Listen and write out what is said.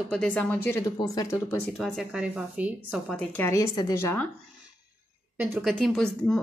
După dezamăgire, după ofertă, după situația care va fi, sau poate chiar este deja, pentru că timpul